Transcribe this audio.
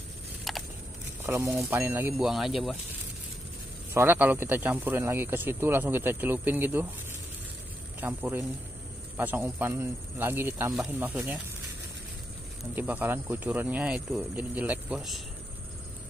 Kalau mau ngumpanin lagi buang aja bos. Soalnya kalau kita campurin lagi ke situ langsung kita celupin gitu, campurin pasang umpan lagi ditambahin maksudnya, nanti bakalan kucurannya itu jadi jelek bos.